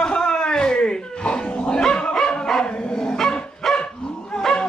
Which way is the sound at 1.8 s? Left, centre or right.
Left.